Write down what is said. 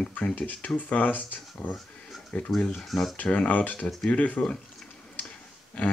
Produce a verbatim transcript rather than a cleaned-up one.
Print it too fast or it will not turn out that beautiful.